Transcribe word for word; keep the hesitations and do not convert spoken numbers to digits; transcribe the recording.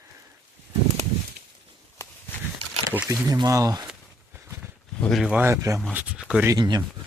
Попіднімало, вириває прямо з корінням.